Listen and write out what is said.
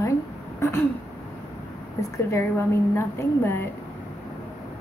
This could very well mean nothing, but.